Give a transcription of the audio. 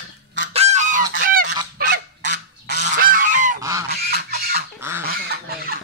(no speech)